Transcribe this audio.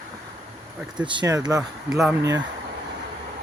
Praktycznie dla mnie.